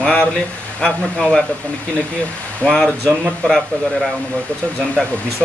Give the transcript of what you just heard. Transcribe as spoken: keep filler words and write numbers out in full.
उहाँहरूले आफ्नो ठाउँबाट पनि, किनकि उहाँहरू जनमत प्राप्त गरेर आउनुभएको छ, जनताको विश्वास।